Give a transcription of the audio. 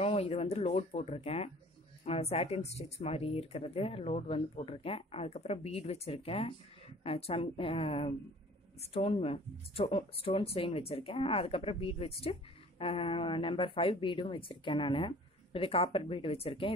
அப்புறம் இது வந்து லோட் போட்டிருக்கேன். சாட்டின் ஸ்டிச் மாதிரி இருக்கிறது லோட் வந்து போட்டிருக்கேன். அதுக்கப்புறம் பீட் வச்சுருக்கேன். ஸ்டோன் செயின் வச்சுருக்கேன். அதுக்கப்புறம் பீட் வச்சுட்டு நம்பர் 5 பீடும் வச்சுருக்கேன் நான். இது காப்பர் பீடு வச்சுருக்கேன்.